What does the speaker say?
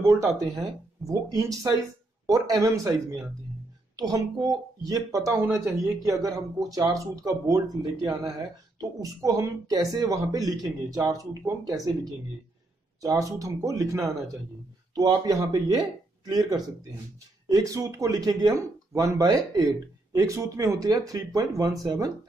Bolt आते हैं वो इंच साइज और mm साइज में आते हैं। तो हमको ये पता होना चाहिए कि अगर हमको 4 सूत का बोल्ट लेके आना है तो उसको हम कैसे वहां पे लिखेंगे, 4 सूत को हम कैसे लिखेंगे, 4 सूत हमको लिखना आना चाहिए। तो आप यहाँ पे ये क्लियर कर सकते हैं। एक सूत को लिखेंगे हम 1/8, एक सूत में होते हैं 3.17।